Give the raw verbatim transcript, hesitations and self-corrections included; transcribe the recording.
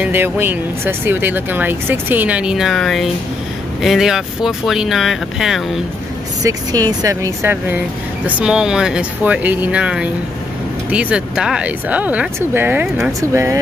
And their wings. Let's see what they looking like. sixteen ninety-nine, and they are four forty-nine a pound. sixteen seventy-seven. The small one is four eighty-nine. These are thighs. Oh, not too bad. Not too bad.